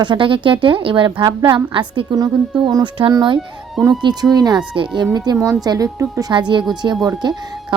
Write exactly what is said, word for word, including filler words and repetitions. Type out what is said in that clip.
শশাটাকে কেটে এবারে ভাবলাম আজকে কোনো কিন্তু অনুষ্ঠান নয়, কোনো কিছুই না, আজকে এমনিতে মন চাইলো একটু একটু সাজিয়ে গুছিয়ে বরকে।